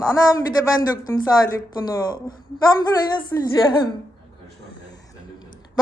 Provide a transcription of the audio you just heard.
Anam bir de ben döktüm Salih bunu. Ben burayı nasıl sileceğim? Ben karışmam, ben dökmedim.